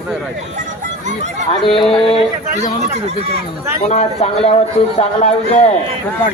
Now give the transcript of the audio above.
आणि पुन्हा चांगल्यावरती चांगला विजय.